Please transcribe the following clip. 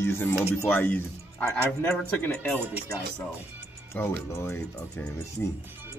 Using more before I use it. I've never taken an L with this guy, so. Oh, with Lloyd. Okay, let's see.